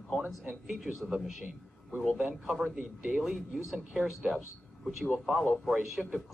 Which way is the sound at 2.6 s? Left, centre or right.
Right.